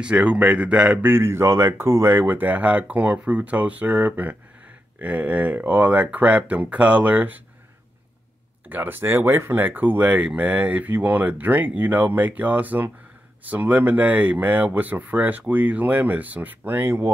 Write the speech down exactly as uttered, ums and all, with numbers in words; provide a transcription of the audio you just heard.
He said, who made the diabetes? All that Kool-Aid with that high corn fructose syrup and, and, and all that crap, them colors. Gotta stay away from that Kool-Aid, man. If you wanna drink, you know, make y'all some, some lemonade, man, with some fresh squeezed lemons, some spring water.